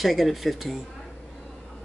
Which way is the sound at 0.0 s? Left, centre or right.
Centre.